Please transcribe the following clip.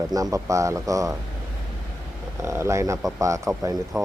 ดน้ำประปาแล้วก็ ไล่น้ำประปาเข้าไปในท่อ